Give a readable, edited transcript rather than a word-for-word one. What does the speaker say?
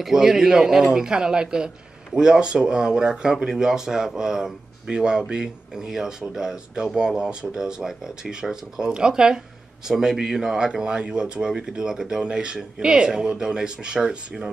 Community, and that'd be kind of like a. We also, with our company, we also have BYOB, and he also does, Dope Baller also does like t-shirts and clothing. Okay. So maybe, you know, I can line you up to where we could do like a donation. You know what I'm saying? We'll donate some shirts, you know what